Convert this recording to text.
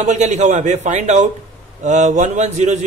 Example क्या लिखा हुआ है यहाँ पे, find out 1100।